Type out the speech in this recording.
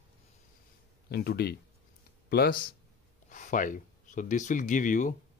into d plus 5. So this will give you